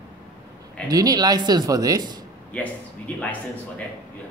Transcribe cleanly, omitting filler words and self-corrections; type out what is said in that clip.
And do you need license for this? Yes, we need license for that.